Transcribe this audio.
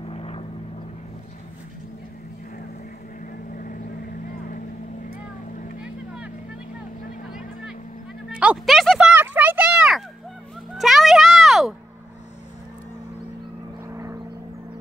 Oh, there's the fox right there! Tally ho!